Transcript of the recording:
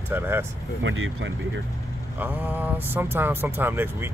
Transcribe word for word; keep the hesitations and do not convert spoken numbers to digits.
Tallahassee. When do you plan to be here? Uh, sometime, sometime next week.